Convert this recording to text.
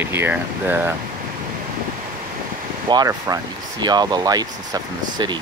Here, the waterfront, you can see all the lights and stuff in the city.